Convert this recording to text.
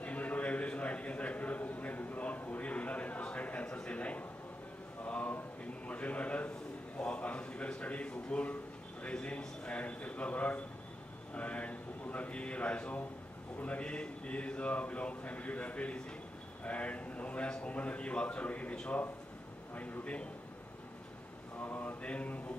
In vitro evaluation of anti-cancer activity of Kukurnaki Guggul on ovary, renal and prostate cancer cell line. In material matter, for pharmaceutical study, Guggul, resins and Triphala Bharat and Kukurnaki rhizome. Kukurnaki is belong to family Dryopteridaceae and known as Kombanaki, Wakchaurigi, Bichwa in routine. Then